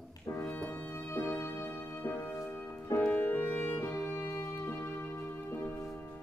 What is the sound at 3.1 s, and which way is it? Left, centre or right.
Music, left.